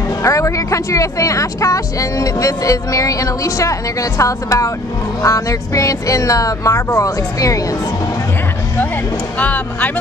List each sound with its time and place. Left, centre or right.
0.2 s speech: left
9.4 s speech: centre